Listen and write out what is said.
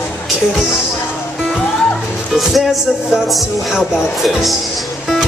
Kiss. Well, there's a thought, so how about this?